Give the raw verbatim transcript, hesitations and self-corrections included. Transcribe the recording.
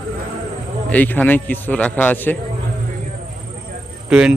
এইখানে কিছু রাখা আছে। টোয়েন্টি।